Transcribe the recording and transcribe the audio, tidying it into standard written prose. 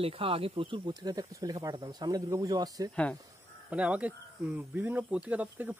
লেখা আগে প্রচুর পত্রিকাতে একটা সময় লেখা পাঠাতাম, সামনে দুর্গাপুজো আসছে, হ্যাঁ, মানে আমাকে বিভিন্ন পত্রিকা দপ্তর থেকে।